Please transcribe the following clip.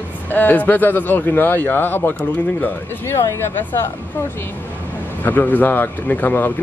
Ist besser als das Original, ja, aber Kalorien sind gleich. Ist mir doch egal, besser Protein. Hab ich doch gesagt, in der Kamera.